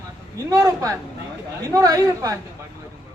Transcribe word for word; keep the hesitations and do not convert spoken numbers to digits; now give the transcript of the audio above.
ಇನ್ನೂರು ರೂಪಾಯಿ, ಇನ್ನೂರ ಐದು ರೂಪಾಯಿ.